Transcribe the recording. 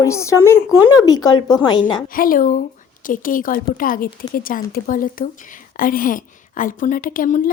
পরিশ্রমের কোনো বিকল্প হয় না। হ্যালো, কে কে এই গল্পটা আগের থেকে জানতে বলো তো? আর হ্যাঁ, আলপনাটা কেমন?